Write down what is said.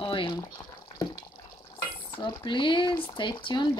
Oil. So please stay tuned.